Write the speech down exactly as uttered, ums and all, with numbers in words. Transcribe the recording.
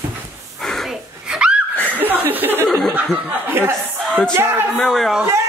Wait. Yes. It's Charli D'Amelio.